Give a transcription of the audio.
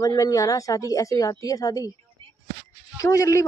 समझ में नहीं आ रहा शादी ऐसे हो जाती है शादी। क्यों जल्दी।